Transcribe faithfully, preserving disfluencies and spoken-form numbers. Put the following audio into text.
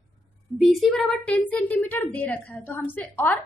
B C बराबर ten centimetre दे रखा है, तो हमसे और।